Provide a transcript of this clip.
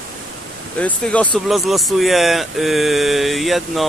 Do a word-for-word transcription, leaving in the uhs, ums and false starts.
Z tych osób los losuje jedną.